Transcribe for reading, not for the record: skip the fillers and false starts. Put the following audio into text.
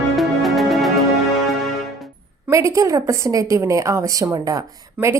Medical റെപ്രസെന്റേറ്റീവിനെ ആവശ്യമുണ്ട്.